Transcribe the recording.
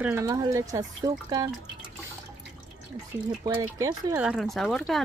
Nada más le echa azúcar, si se puede queso y agarran sabor. Que